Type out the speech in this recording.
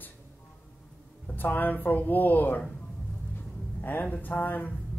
A time for war and a time